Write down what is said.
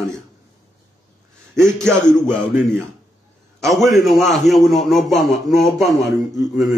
nian. Ekia ghi rre uwa aro nene nian. A wẹ ne ọmwa khian wẹ ne ọ ban nua mwẹ